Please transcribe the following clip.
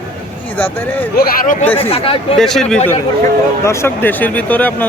কি জাতের? দেশির ভিতরে। দর্শক, দেশের ভিতরে আপনার।